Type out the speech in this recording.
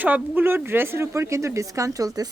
সবগুলো ড্রেসের উপর কিন্তু ডিসকাউন্ট চলতেছে।